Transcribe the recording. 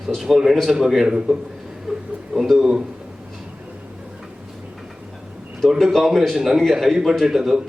First of all Venu sir ಬಗ್ಗೆ ಹೇಳಬೇಕು. ಒಂದು ದೊಡ್ಡ ಕಾಂಬಿನೇಷನ್ ನನಗೆ, ಹೈ ಬಡ್ಜೆಟ್ ಅದು.